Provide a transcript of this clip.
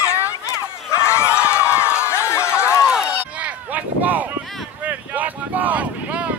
Watch the ball. Watch the ball.